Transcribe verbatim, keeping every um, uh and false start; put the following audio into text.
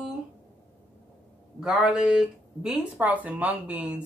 Garlic, bean sprouts, and mung beans.